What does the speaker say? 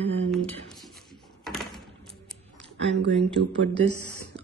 And I'm going to put this